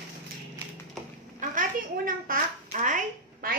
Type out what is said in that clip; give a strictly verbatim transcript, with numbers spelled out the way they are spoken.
Ang ating unang pack ay